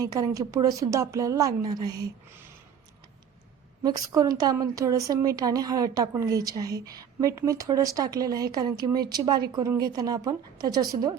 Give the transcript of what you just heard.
कारण की पुढंसुद्धा आपल्याला लागणार आहे. मिक्स करून त्यामध्ये थोडंसं मीठ आणि हळद टाकून घ्यायची आहे. मीठ मी थोडंसं टाकलेलं आहे, कारण की मिरची बारीक करून घेताना आपण त्याच्यासुद्धा.